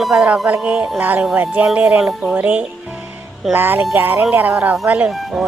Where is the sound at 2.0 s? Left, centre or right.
Centre.